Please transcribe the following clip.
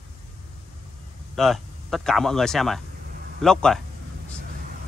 Đây, tất cả mọi người xem này. Lốc này.